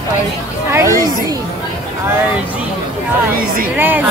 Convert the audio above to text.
R-E-Z. RZ. R-E-Z. Rez.